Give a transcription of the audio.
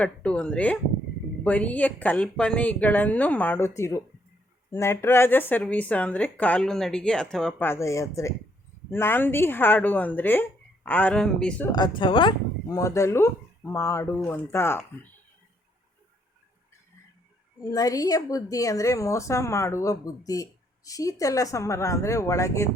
ಕಟ್ಟು ಅಂದರೆ ಬರಿಯ ಕಲ್ಪನೆಗಳನ್ನು ಮಾಡುತ್ತಿರು. ನಟರಾಜ ಸರ್ವೀಸ ಅಂದರೆ ಕಾಲು ನಡಿಗೆ ಅಥವಾ ಪಾದಯಾತ್ರೆ. ನಾಂದಿ ಹಾಡು ಅಂದರೆ ಆರಂಭಿಸು ಅಥವಾ ಮೊದಲು ಮಾಡು ಅಂತ. ನರಿಯ ಬುದ್ಧಿ ಅಂದರೆ ಮೋಸ ಮಾಡುವ ಬುದ್ಧಿ. ಶೀತಲ ಸಮರ ಅಂದರೆ ಒಳಗೆ.